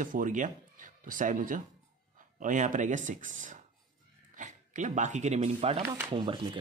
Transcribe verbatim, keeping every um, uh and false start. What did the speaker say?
Four गया तो seven और यहाँ पर रह गया सिक्स। क्लियर? बाकी के रिमेनिंग पार्ट आप होमवर्क में करें।